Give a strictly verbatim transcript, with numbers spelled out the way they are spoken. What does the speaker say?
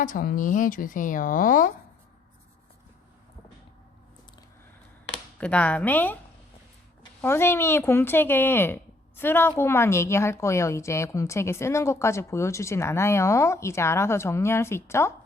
정리해 주세요. 그 다음에 선생님이 공책에 쓰라고만 얘기할 거예요. 이제 공책에 쓰는 것까지 보여주진 않아요. 이제 알아서 정리할 수 있죠?